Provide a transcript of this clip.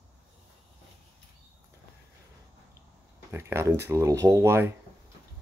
Back out into the little hallway.